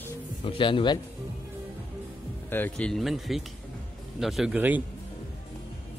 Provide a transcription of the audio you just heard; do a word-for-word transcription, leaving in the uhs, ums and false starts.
Donc c'est la nouvelle, euh, qui est magnifique, dans ce gris.